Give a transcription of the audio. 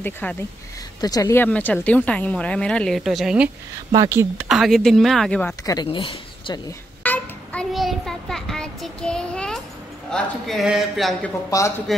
दिखा दी। तो चलिए अब मैं चलती हूँ, टाइम हो रहा है मेरा, लेट हो जाएंगे, बाकी आगे दिन में आगे बात करेंगे। चलिए। और मेरे पापा आ चुके हैं, प्रियांक के पापा आ चुके।